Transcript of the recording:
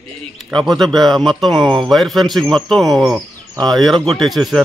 కాకపోతే మొత్తం wire fencing మొత్తం ఇరగ్గొట్టేసేసారు.